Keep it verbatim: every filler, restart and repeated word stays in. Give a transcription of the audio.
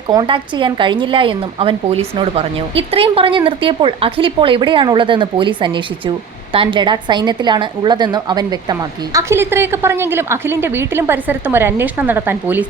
Contact ചെയ്യാൻ കഴിഞ്ഞില്ല എന്നും അവൻ പോലീസിനോട് പറഞ്ഞു. ഇത്രയും പറഞ്ഞ് നിർത്തിയപ്പോൾ അഖിൽ ഇപ്പോൾ എവിടെയാണുള്ളതെന്ന് പോലീസ് അന്വേഷിച്ചു. താൻ ലഡാക്ക് സൈന്യത്തിലാണ് ഉള്ളതെന്നും അവൻ വ്യക്തമാക്കി. അഖിൽ ഇത്രയൊക്കെ പറഞ്ഞെങ്കിലും അഖിലിന്റെ വീട്ടിലും പരിസരത്തും ഒരു അന്വേഷണം നടത്താൻ പോലീസ്.